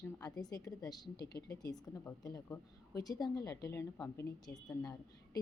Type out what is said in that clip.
అతి శీఘ్ర దర్శనం టికెట్లు తీసుకున్న భక్తులకు ఉచితంగా లడ్డూలను పంపిణీ చేస్తున్నారు.